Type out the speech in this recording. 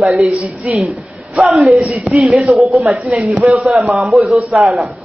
Légitime, femme légitime, esoki okóma ntina niveau osala makambo ezosala.